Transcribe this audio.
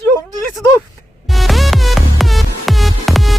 움직일 수도 없.